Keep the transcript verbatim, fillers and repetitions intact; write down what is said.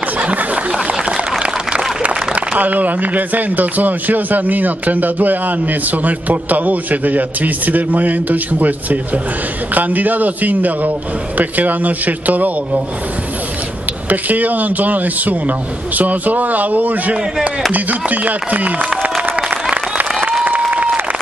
Allora, mi presento, sono Ciro Sannino, ho trentadue anni e sono il portavoce degli attivisti del Movimento cinque Stelle. Candidato sindaco perché l'hanno scelto loro, perché io non sono nessuno, sono solo la voce di tutti gli attivisti.